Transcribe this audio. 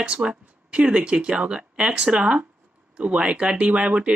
X Y. फिर देखिए क्या होगा, एक्स रहा तो वाई का dy बटे।